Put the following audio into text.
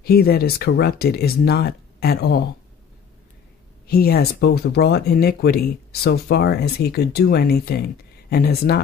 He that is corrupted is not at all. He has both wrought iniquity, so far as he could do anything, and has not